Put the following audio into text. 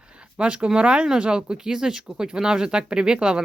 Важко морально, жалко кізочку, хоч вона вже так привикла, вона.